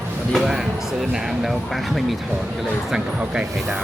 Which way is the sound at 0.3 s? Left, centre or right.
Centre.